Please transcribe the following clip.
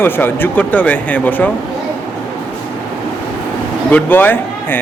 বসাও, যোগ করতে হবে, হ্যাঁ বসাও। গুড বয়, হ্যাঁ।